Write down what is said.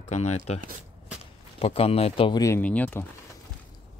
Пока на это время нету.